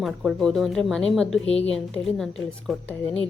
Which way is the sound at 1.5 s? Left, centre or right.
Left.